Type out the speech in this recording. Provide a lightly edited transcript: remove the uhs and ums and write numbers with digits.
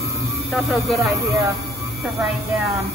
It's also a good idea to write down.